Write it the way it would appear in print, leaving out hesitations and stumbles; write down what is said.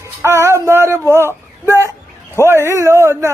আমার ববে হইল না।